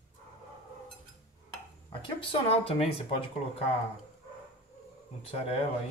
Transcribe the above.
Aqui é opcional também, você pode colocar mussarela.